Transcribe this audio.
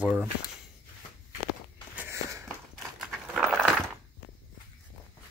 Over.